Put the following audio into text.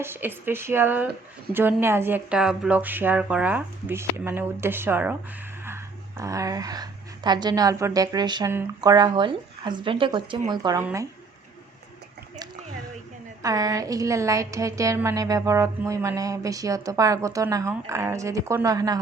Special জন্যে আজি একটা ব্লগ শেয়ার করা মানে উদ্দেশ্য আরও। আর তার জন্য অল্প ডেকোরেশন করা হল, হাজব্যান্ডে করছে, মুই করং নাই। আর এগুলা লাইট টাইটের মানে ব্যাপারত মুই মানে বেশি অত পারগত না হং। আর যদি কোনো এখানে।